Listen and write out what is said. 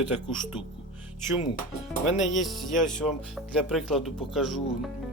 Таку штуку. Чому? У мене є, я ось вам для прикладу покажу.